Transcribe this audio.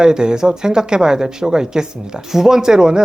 대해서 생각해 봐야 될 필요가 있겠습니다. 두 번째로는